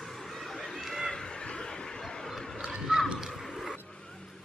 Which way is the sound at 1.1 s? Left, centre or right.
Left.